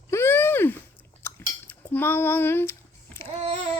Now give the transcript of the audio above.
고마워.